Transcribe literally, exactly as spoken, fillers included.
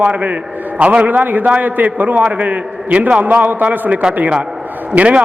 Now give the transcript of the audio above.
அவர்கள்தான் ஹிதாயத்தை பெறுவார்கள் என்று அல்லாஹ் தாலா சொல்லி காட்டுகிறார். எனவே.